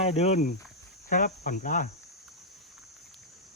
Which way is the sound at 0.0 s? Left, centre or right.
Centre.